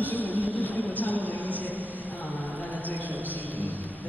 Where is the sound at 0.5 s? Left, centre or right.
Left.